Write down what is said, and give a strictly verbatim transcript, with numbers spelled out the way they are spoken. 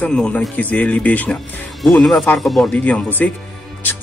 noldan ikki yuz ellik beshni. Bu nima farqi bor deydigan bo'lsak,